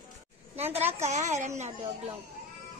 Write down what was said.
N'an taara Kayi, an yɛrɛ bɛna dɔ dilan.